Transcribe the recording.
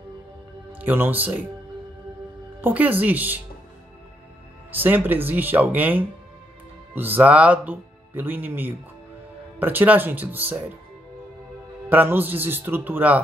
Eu não sei. Porque existe. Sempre existe alguém usado pelo inimigo para tirar a gente do sério, para nos desestruturar.